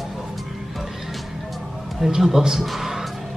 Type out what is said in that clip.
Avec un pinceau.